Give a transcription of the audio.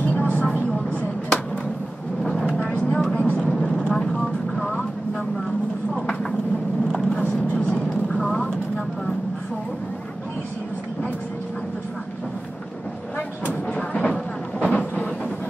Kinosaki Onsen. There is no exit at the back of car number 4. Passengers in car number 4, please use the exit at the front. Thank you for traveling with.